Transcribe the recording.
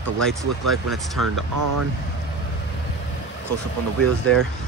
The lights look like when it's turned on. Close up on the wheels there.